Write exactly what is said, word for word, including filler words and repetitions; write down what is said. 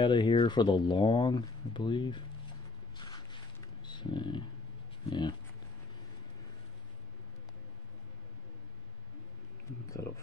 Here for the long, I believe. Let's see. Yeah. That'll